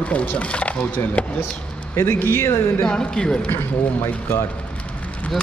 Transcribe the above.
പൗച്ചാണ്. പൗച്ചല്ലേ? Just. ഇത് key ഏതാ ഇതിന്റെ? ഇതാണ് കീ വരുന്നത്. ഓ my God.